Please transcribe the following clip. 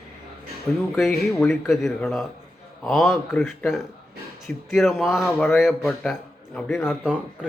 மயூகைகி ஒளிக்கதிர்களால், ஆ கிருஷ்ண சித்திரமாக வரையப்பட்ட அப்படின்னு அர்த்தம்.